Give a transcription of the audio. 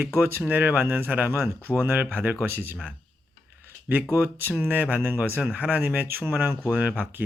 믿고 침례를 받는 사람은 구원을 받을 것이지만 믿고 침례 받는 것은 하나님의 충만한 구원을 받기